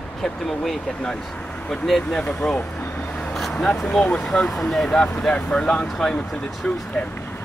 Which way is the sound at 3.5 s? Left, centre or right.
Centre.